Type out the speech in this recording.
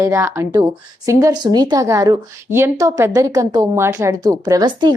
లేదా అంటూ సింగర్ సునీత గారు ఎంతో పెద్దరికంతో మాట్లాడుతూ ప్రవస్తి.